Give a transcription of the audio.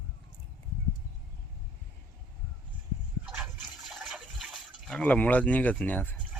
चांगला मुळात निघत नाही आता.